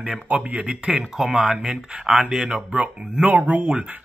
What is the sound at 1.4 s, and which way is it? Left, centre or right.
Speech, centre.